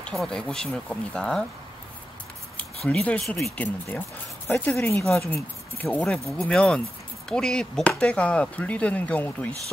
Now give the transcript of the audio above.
털어내고 심을 겁니다. 분리될 수도 있겠는데요. 화이트 그리니가 좀 이렇게 오래 묵으면 뿌리 목대가 분리되는 경우도 있어.